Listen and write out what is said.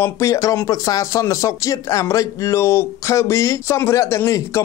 ំពាក្យក្រុមប្រឹក្សាសន្តិសុខជាតិអាមេរិកលោក Kirby សម្ភារៈទាំងនេះក៏